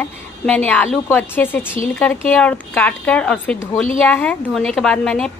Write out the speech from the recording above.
मैंने आलू को अच्छे से छील करके और काट कर और फिर धो लिया है। धोने के बाद मैंने